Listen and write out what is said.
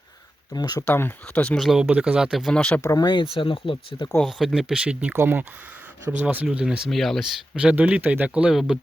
Тому що там хтось, можливо, буде казати, воно ще промиється. Ну, хлопці, такого хоч не пишіть нікому, щоб з вас люди не сміялись. Вже до літа йде, коли ви будете.